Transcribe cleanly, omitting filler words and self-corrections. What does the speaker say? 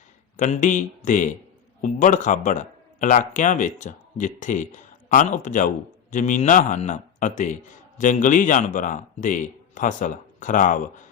کنڈھی دے اوبڑ کھابڑ علاقیاں وچ، جتھے ان اپجاؤ زمیناں ہن اتے جنگلی جانوراں دے فصل خراب۔